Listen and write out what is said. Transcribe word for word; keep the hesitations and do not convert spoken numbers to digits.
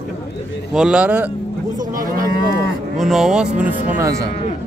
Bolalari bu novvos, bunisi xonazan.